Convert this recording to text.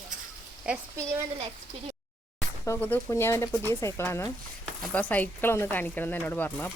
Experimental. അപ്പോൾ ഇത് കുഞ്ഞാവന്റെ പുതിയ സൈക്കിളാണ്. അപ്പോൾ സൈക്കിളൊന്ന് കാണിക്കണം എന്ന് എന്നോട് പറഞ്ഞു.